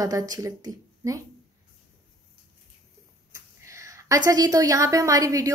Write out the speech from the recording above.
ज़्यादा अच्छी लगती नहीं। अच्छा जी, तो यहाँ पे हमारी वीडियो।